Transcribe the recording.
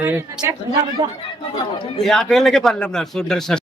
এই আপেল লেগে পারলাম না সন্ধ্যার।